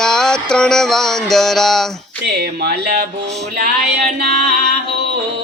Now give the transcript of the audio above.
ત્રણ વાંદરા. પ્રેમલ ભૂલાય ના હો.